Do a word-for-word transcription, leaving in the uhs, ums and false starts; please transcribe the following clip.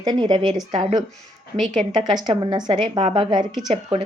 నెరవేరుస్తాడు. మీకు ఎంత కష్టం ఉన్నా సరే బాబా గారికి చెప్పుకోండి.